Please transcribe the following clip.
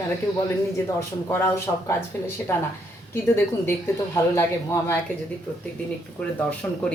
আপনারা কেউ বলেননি যে দর্শন করাও সব কাজ ফেলে, সেটা না, কিন্তু দেখুন দেখতে তো ভালো লাগে মহামায়াকে যদি প্রত্যেক দিন একটু করে দর্শন করি।